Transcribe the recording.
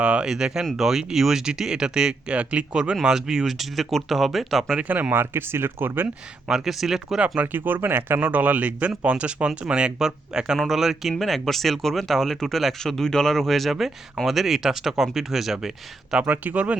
এই দেখেন doggy USDT, এটাতে ক্লিক করবেন, মাস্ট বি ইউএসডিটিতে করতে হবে। তো আপনার এখানে মার্কেট সিলেক্ট করবেন, মার্কেট সিলেক্ট করে আপনার কি করবেন, $51 লিখবেন, 50 50 মানে একবার $51 কিনবেন, একবার সেল করবেন, তাহলে টোটাল $102 হয়ে যাবে, আমাদের এই টাস্কটা কমপ্লিট হয়ে যাবে। তো আপনার কি করবেন,